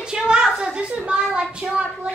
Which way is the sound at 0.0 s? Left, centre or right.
Centre.